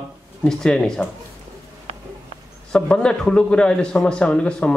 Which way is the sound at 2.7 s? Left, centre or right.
Centre.